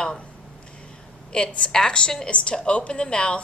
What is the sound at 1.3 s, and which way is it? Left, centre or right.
A woman's voice, centre.